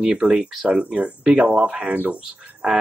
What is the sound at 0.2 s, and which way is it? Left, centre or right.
Speech, centre.